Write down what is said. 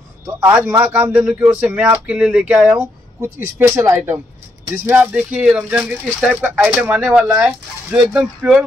तो आज माँ कामधेनु की ओर से मैं आपके लिए लेके आया हूँ कुछ स्पेशल आइटम, जिसमें आप देखिए रमजान के इस टाइप का आइटम आने वाला है जो एकदम प्योर।